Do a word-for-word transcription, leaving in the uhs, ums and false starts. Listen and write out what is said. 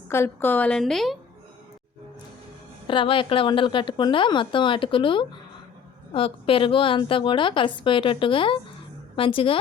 కలుపుకోవాలండి. రవ్వ ఎక్కడ ఉండలు కట్టకుండా మొత్తం అటుకులు, పెరుగు అంతా కూడా కలిసిపోయేటట్టుగా మంచిగా.